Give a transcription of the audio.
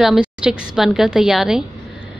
Drum sticks बनकर तैयार हैं।